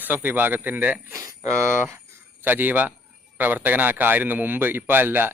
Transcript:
വിഭാഗത്തിന്റെ സജീവ പ്രവർത്തകനൊക്കെ ആയിരുന്നു മുമ്പ്, ഇപ്പം അല്ല.